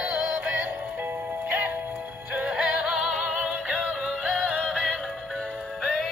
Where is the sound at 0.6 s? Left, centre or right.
Right.